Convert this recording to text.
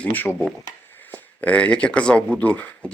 З іншого боку. Як я казав, буду.